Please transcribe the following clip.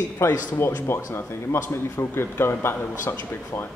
Place to watch boxing, I think. It must make you feel good going back there with such a big fight.